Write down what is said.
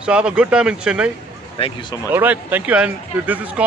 So have a good time in Chennai. Thank you so much. All right, thank you. And this is called.